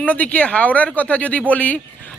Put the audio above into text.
অন্যদিকে হাওড়ার কথা যদি বলি,